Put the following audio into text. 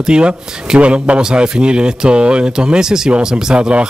Que bueno, vamos a definir en estos meses y vamos a empezar a trabajar.